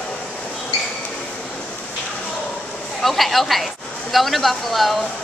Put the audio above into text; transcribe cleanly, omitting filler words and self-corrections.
Okay. We're going to Buffalo.